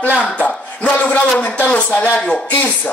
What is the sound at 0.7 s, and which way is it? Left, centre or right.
Speech, left.